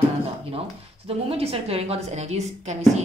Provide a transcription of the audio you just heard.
Another, you know. So the moment you start clearing all these energies, can we see